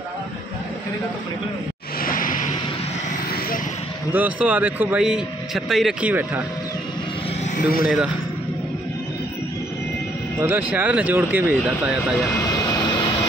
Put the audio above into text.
दोस्तों आ देखो भाई छत्ता ही रखी बैठा डूमने का, मतलब शहर नचोड़ के भेजदा ताज़ा ताज़ा।